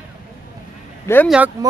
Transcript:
Điểm Nhật.